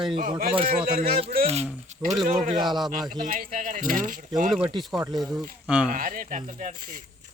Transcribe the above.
గుంటలు పడిపోతున్నాయి, రోడ్లు ఓపియాలా మాకి, ఎవరు పట్టించుకోవట్లేదు.